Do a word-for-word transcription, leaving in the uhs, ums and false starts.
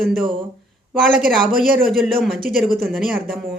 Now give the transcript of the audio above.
వాళ్ళకి రాబోయే రోజుల్లో మంచి జరుగుతుందని అర్థము.